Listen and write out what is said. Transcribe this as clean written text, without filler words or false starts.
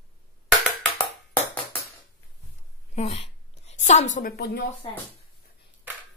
Sam sobie podniosę.